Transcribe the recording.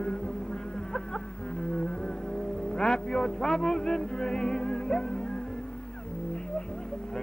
Wrap your troubles in dreams.